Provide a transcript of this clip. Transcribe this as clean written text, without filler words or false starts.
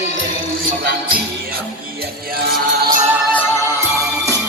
รังเกียจเหยียดหยาม